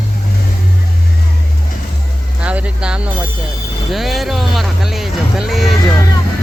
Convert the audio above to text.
આવી રીતના આમનો જ છે. જય રો મારા કલેજો કલેજો.